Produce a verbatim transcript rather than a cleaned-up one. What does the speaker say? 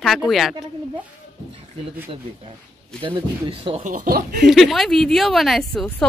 থাকো ইয়াত। থাকিলেতো তই বেকাৰ। এতিয়ানো কি কৰিছ? মই ভিডিঅ' বনাইছো।